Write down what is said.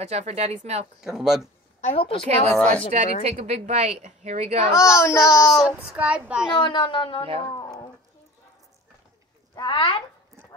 Watch out for Daddy's milk. Careful, bud. I hope his mouth Okay, let's watch Daddy doesn't burn. take a big bite. Here we go. Oh no! Subscribe button. No, no, no, no, no. Dad?